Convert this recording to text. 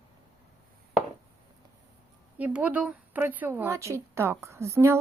І буду працювати. Значить так, зняла.